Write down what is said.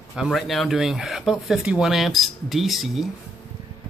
I'm right now doing about 51 amps DC.